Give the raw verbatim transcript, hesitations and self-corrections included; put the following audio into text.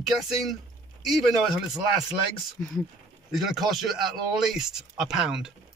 Guessing, even though it's on its last legs, it's gonna cost you at least a pound.